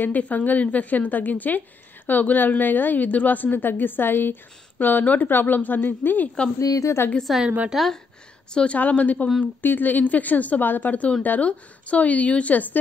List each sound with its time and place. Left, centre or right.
0.0 s a woman's voice: left
6.6 s a woman's voice: left
7.4 s a woman's voice: right
8.5 s a woman's voice: left